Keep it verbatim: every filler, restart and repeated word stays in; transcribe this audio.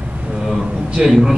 어, 국제 여론.